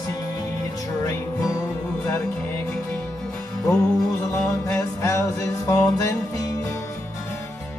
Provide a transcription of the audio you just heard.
See a train pulls out of Kankakee, rolls along past houses, farms, and fields.